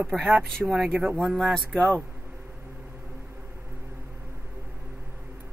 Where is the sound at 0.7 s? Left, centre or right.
Centre.